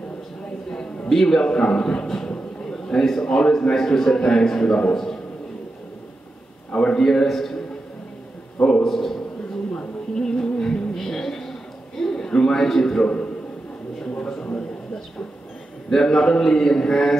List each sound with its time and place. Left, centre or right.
0.7 s a man's voice: centre
2.2 s a sound: left
3.7 s a man's voice: centre
6.7 s a man's voice: left
7.0 s a man's voice: centre
8.8 s a man's voice: centre
9.7 s a sound: centre
12.0 s a man's voice: centre
13.0 s a sound: left
15.9 s a man's voice: centre